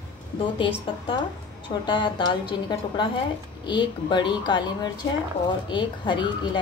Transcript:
2 तेज़पत्ता, छोटा दालचीनी का टुकड़ा है, एक बड़ी काली मिर्च है और एक हरी इलायची।